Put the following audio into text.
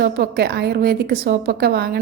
സോപ്പൊക്കെ, ayurvedic സോപ്പൊക്കെ വാങ്ങണം.